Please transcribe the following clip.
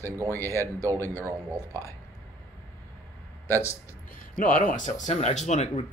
Than going ahead and building their own WealthPi. That's No, I don't want to sell a seminar. I just want to